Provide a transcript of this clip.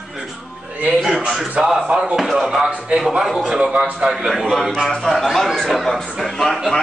Yksi. Ei, yksi. Saa, Markuksella on kaksi. Eikö Markuksella on kaksi, kaikille muille yksi. Markuksella on kaksi. Mä.